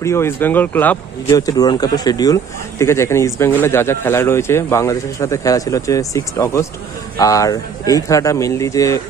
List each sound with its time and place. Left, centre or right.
0.0 s speech: centre